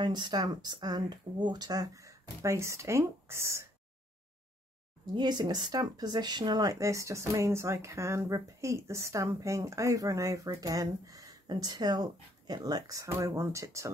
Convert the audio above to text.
Stamps and water-based inks. Using a stamp positioner like this just means I can repeat the stamping over and over again until it looks how I want it to.